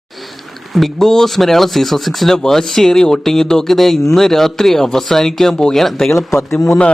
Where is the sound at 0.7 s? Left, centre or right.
Centre.